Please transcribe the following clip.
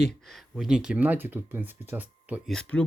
В одній кімнаті тут, в принципі, часто і сплю.